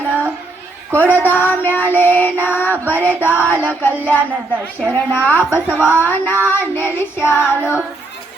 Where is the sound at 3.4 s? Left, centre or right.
Left.